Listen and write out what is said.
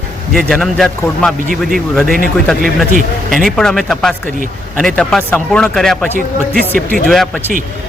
જે જન્મજાત ખોડમાં બીજી બધી હૃદયની કોઈ તકલીફ નથી, એની પણ અમે તપાસ કરીએ અને તપાસ સંપૂર્ણ કર્યા પછી, બધી જ સેફ્ટી જોયા પછી.